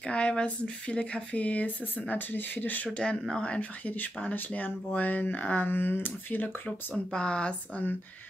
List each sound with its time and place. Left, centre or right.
0.0 s speech: centre
3.0 s speech: centre; by 7.0 s left
7.1 s speech: centre